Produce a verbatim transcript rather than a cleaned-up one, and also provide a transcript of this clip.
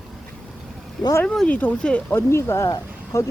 요 할머니 동생 언니가 거기.